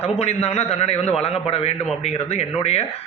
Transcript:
தப்பு பண்ணியிருந்தாங்கன்னா தண்டனை வந்து வழங்கப்பட வேண்டும் அப்படிங்கிறது என்னுடைய.